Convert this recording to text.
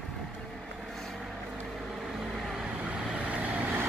(no speech)